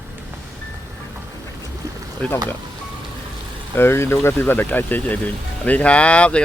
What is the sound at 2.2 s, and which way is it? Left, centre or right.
Speech, centre.